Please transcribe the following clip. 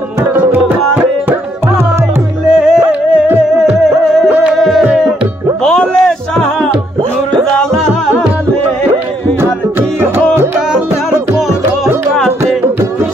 তোমারে পাইলে বলে শাহ নূর জালালে, আর ইহকাল আর পরকালে।